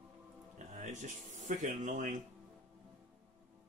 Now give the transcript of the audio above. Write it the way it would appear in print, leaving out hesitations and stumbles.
It's just freaking annoying.